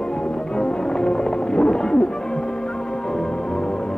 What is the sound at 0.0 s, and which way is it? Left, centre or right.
Music, left.